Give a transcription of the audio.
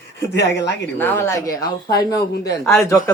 তুই আগে লাগে না, আমার লাগে, আমার ফাইমা ফোন দেন। আরে জগটা।